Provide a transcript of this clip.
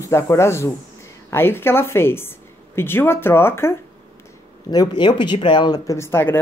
Da cor azul. Aí o que que ela fez? Pediu a troca. Eu pedi pra ela pelo Instagram.